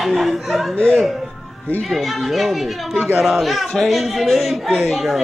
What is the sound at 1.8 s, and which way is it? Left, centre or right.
A man's voice, centre.